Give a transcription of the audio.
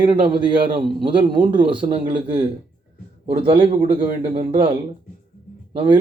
12ஆம் அதிகாரம் முதல் 3 வசனங்களுக்கு ஒரு தலைப்பு கொடுக்க வேண்டும் என்றால், நம்ம.